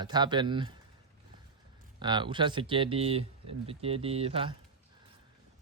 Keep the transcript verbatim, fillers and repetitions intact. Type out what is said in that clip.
ถ้าเป็น อ่าอุทสเจดีย์เป็นเจดีย์พระ